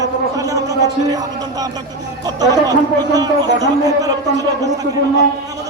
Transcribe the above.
তাহলে আমরা আবেদনটা আমরা করতে পারবো। এতক্ষণ পর্যন্ত গঠনমূলক অত্যন্ত গুরুত্বপূর্ণ। আমাদের।